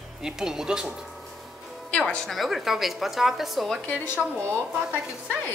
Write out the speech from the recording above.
E pum, muda o assunto. Eu acho que não é meu grupo. Talvez pode ser uma pessoa que ele chamou pra estar aqui com vocês.